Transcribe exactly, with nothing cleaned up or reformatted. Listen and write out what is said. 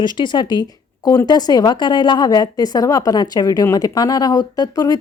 दृष्टीसाठी कोणत्या सेवा करायला हव्यात ते सर्व आपण आजच्या व्हिडिओमध्ये पाहणार आहोत. तत्पूर्वी.